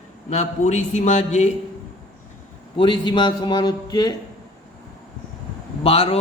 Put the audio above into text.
না পরিসীমা, যে পরিসীমা সমান হচ্ছে 12।